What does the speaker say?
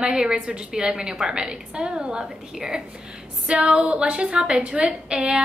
My favorites would just be like my new apartment because I love it here. So let's just hop into it.